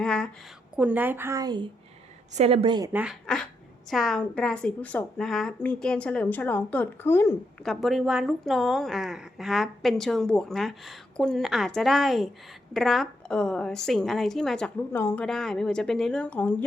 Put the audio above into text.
นะคะ คุณได้ไพ่ Celebrate นะอะชาวราศีพฤษภนะคะ มีเกณฑ์เฉลิมฉลองเกิดขึ้นกับบริวารลูกน้องนะคะ เป็นเชิงบวกนะ คุณอาจจะได้รับสิ่งอะไรที่มาจากลูกน้องก็ได้ ไม่ว่าจะเป็นในเรื่องของ